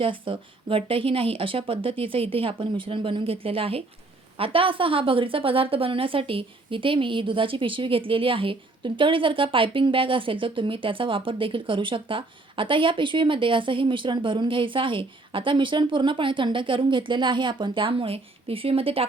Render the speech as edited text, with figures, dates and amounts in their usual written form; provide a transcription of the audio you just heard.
जास्त घट्टही नाही अशा पद्धतीचं इथे आपण मिश्रण बनवून घेतलेलं आहे. आता असा हा भगरीचा पदार्थ बनवण्यासाठी इथे मी ही दुधाची पिशवी घेतलेली आहे. तुमच्याकडे जर का पायपिंग बॅग असेल तर तुम्ही त्याचा वापर देखील करू शकता. आता या पिशवीमध्ये असं हे मिश्रण भरून घ्यायचं आहे. आता मिश्रण पूर्णपणे थंड करून घेतलेलं आहे आपण, त्यामुळे पिशवीमध्ये.